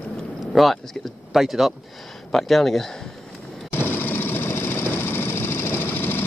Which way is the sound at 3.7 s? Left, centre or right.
Left.